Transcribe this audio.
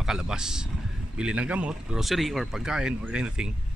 Makalabas. Bili ng gamot, grocery, or pagkain, or anything.